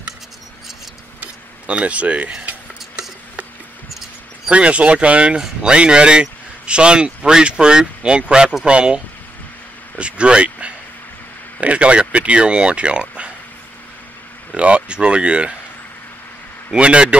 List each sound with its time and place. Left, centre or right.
1.2 s mechanisms: right
4.5 s speech: centre
9.9 s a sound: centre
11.6 s speech: right
14.5 s speech: centre
16.7 s speech: centre